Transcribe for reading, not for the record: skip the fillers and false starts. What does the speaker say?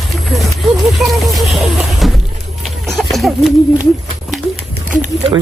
Uy.